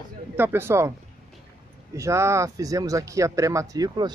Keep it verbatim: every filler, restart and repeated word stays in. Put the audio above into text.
Então, pessoal, já fizemos aqui a pré-matrícula.